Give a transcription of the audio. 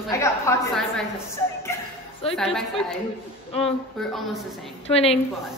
I got pockets. Side by side. Side by side. Oh. We're almost the same. Twinning. But.